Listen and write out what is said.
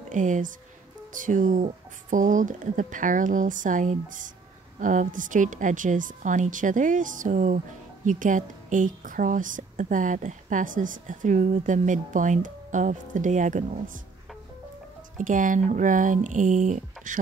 Is to fold the parallel sides of the straight edges on each other so you get a cross that passes through the midpoint of the diagonals. Again, run a